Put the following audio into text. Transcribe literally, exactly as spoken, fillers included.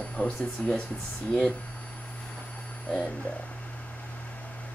I posted so you guys could see it. And uh,